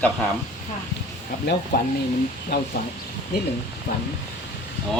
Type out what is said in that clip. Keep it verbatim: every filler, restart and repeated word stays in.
กับหาม ค่ะ ครับแล้วฝันนี่มันเราฝันนิดหนึ่งฝัน อ๋อ